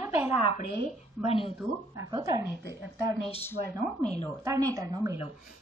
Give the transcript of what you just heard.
પહેલાં આપણે ભણ્યું હતું આપણો તરણેશ્વરનો મેળો, તરણેતરનો મેળો.